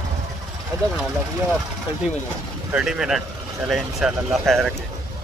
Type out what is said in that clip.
आधा घंटा लग गया, 30 मिनट। 30 मिनट। चले इंशाअल्लाह, अल्लाह खैर रखे।